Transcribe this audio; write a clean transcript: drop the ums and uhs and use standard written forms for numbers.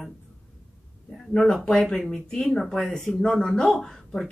No los puede permitir, no puede decir no, no, no, porque